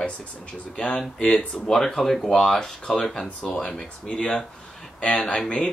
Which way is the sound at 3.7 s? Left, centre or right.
Centre.